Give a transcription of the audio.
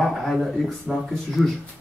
على x ناقص 2.